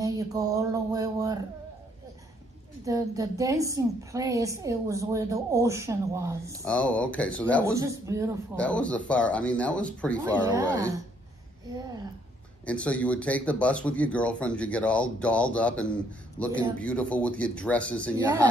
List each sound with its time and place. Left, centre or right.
0.0 s speech: centre
2.8 s a woman's voice: centre
6.6 s speech: centre
7.6 s a woman's voice: centre
8.5 s speech: centre
10.5 s a woman's voice: centre
12.6 s speech: centre